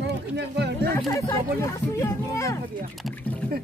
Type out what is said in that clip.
ᱚᱱᱟ ᱥᱟᱭᱠᱮᱞ ᱦᱟᱹᱥᱩᱭᱮᱫ ᱢᱮᱭᱟ᱾